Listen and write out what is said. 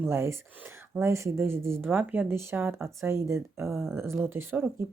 Лейс. Лейс йде десь 2,50, а це йде злотий 40 і.